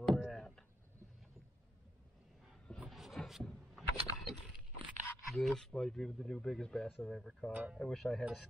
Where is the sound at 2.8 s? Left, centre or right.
Centre.